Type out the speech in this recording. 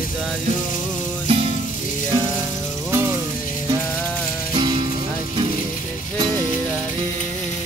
Adiós y ya no volverás, aquí te esperaré.